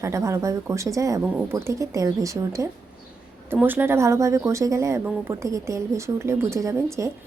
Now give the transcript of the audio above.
মশলাটা ভালোভাবে কষে যায় এবং উপর থেকে তেল ভেসে ওঠে। তো মশলাটা ভালোভাবে কষে গেলে এবং উপর থেকে তেল ভেসে উঠলে বুঝে যাবেন যে